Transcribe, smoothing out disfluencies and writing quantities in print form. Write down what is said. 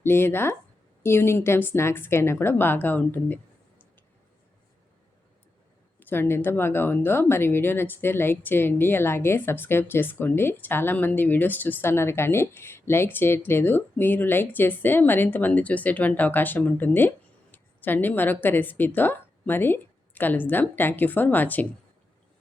లేదా evening time స్నాక్స్కైనా కూడా బాగా ఉంటుంది. చూడండి ఎంత బాగా ఉందో. మరి వీడియో నచ్చితే లైక్ చేయండి, అలాగే సబ్స్క్రైబ్ చేసుకోండి. చాలామంది వీడియోస్ చూస్తున్నారు కానీ లైక్ చేయట్లేదు. మీరు లైక్ చేస్తే మరింత మంది చూసేటువంటి అవకాశం ఉంటుంది. చూడండి, మరొక రెసిపీతో మరి కలుద్దాం. Thank you for watching.